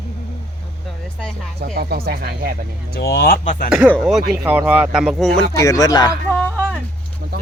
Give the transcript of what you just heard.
เดี๋ยวใส่หาง ต้องใส่หางแค่แบบนี้ จบมาสั่น โอ้ย กินข้าวทอตำบักหุ่งมันจืดเบิดล่ะ มันต้อง